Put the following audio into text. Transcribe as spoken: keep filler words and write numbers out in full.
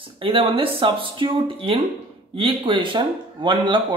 இதை வந்து சப்ஸ்டியூட் இன் ஈக்குவேஷன் ஒன்ல.